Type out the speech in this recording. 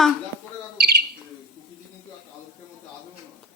করে রাখো, কুকিজি কিন্তু কালকের মধ্যে আসবে না।